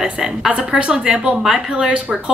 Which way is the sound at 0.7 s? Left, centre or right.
Right.